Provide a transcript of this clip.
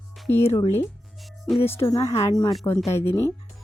ಈರುಳ್ಳಿ ಇದಿಷ್ಟನ್ನು ಆ್ಯಡ್ ಮಾಡ್ಕೊತಾ ಇದ್ದೀನಿ.